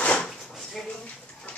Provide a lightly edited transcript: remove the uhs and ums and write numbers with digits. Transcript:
Ready?